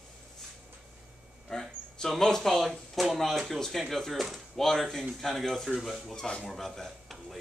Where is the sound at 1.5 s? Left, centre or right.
Centre.